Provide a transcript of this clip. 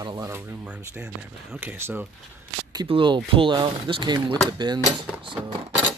A lot of room where I'm standing there, but okay, so keep a little pull out. This came with the bins, so.